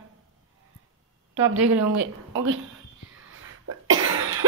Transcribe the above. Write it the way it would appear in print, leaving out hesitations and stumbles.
तो आप देख रहे होंगे। ओके।